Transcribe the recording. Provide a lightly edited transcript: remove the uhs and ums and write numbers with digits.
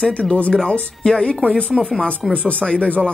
112 graus, e aí com isso uma fumaça começou a sair da isolação.